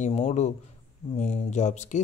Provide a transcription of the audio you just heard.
ఈ మూడు జాబ్స్కి.